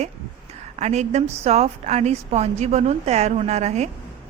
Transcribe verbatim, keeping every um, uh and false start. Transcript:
आणि एकदम सॉफ्ट आणि स्पॉन्जी बनवून तयार होणार आहे.